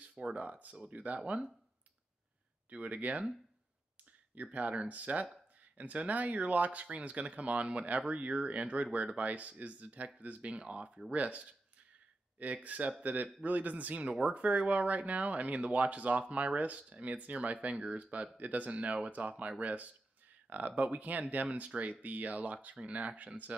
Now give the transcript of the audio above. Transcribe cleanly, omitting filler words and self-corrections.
Four dots. So we'll do that one. Do it again. Your pattern's set. And so now your lock screen is going to come on whenever your Android Wear device is detected as being off your wrist. Except that it really doesn't seem to work very well right now. I mean, the watch is off my wrist. I mean, it's near my fingers, but it doesn't know it's off my wrist. But we can demonstrate the lock screen in action. So